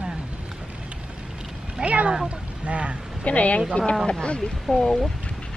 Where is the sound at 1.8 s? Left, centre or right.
Right.